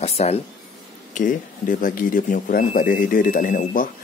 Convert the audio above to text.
Asal. Okey, dia bagi dia punya ukuran sebab dia header, dia tak boleh nak ubah.